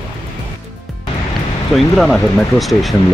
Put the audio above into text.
So Indira Nagar metro ஸ்டேஷனில்.